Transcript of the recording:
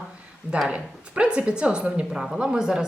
Далі. В принципі, це основні правила. Ми зараз.